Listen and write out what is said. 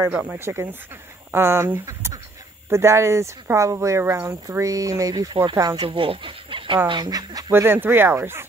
About my chickens. But that is probably around 3, maybe 4 pounds of wool within 3 hours.